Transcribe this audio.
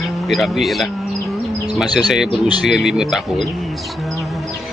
P. Ramlee ialah semasa saya berusia 5 tahun.